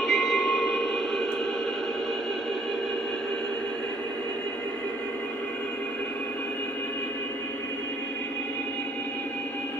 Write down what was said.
(no speech)